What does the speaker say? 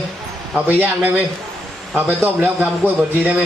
เอาไปย่างได้ไหม เอาไปต้มแล้วทำกล้วยบวชชีได้ไหม